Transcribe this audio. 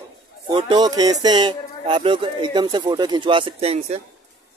Photo खींचते हैं, आप लोग एकदम से फोटो खिंचवा सकते हैं इनसे।